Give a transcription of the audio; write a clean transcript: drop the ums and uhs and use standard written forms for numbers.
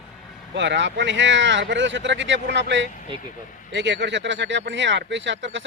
बरं, आपण हे हरभऱ्याचं क्षेत्र किती आहे पूर्ण आपलं हे? 1 एकर. 1 एकर क्षेत्रासाठी आपण हे RPH 76 कसं?